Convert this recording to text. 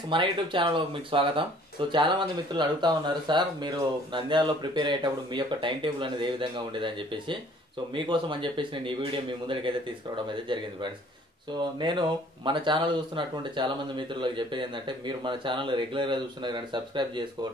మన యూట్యూబ్ ఛానల్లో మీకు స్వాగతం. సో చాలా మంది మిత్రులు అడుగుతా ఉన్నారు, సార్ మీరు నంద్యాలలో ప్రిపేర్ అయ్యేటప్పుడు మీ యొక్క టైం టేబుల్ అనేది ఏ విధంగా ఉండేది అని చెప్పేసి. సో మీకోసం అని చెప్పేసి నేను ఈ వీడియో మీ ముందరికైతే తీసుకురావడం అయితే జరిగింది ఫ్రెండ్స్. సో నేను మన ఛానల్ చూస్తున్నటువంటి చాలా మంది మిత్రులకు చెప్పేది ఏంటంటే, మీరు మన ఛానల్ రెగ్యులర్గా చూస్తున్నారు కానీ సబ్స్క్రైబ్ చేసుకోవట్లేదు.